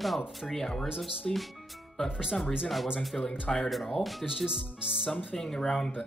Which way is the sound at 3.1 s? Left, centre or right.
Centre.